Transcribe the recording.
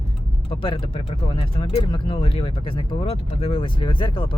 Попереду припаркований автомобіль, вмикнули лівий показник повороту, подивились в ліве дзеркало.